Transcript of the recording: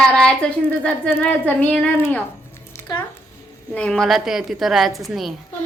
राहायचं असेल तर जात जा, राहायचं, मी येणार नाही हो. का? नाही, मला ते तिथं राहायचंच नाही आहे.